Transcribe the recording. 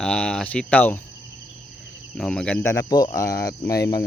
sitaw. No, maganda na po at may mga